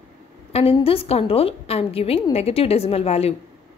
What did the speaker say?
And in this control, I am giving negative decimal value.